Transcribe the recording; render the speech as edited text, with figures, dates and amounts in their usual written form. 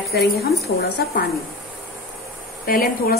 करेंगे हम थोड़ा सा पानी। पहले हम थोड़ा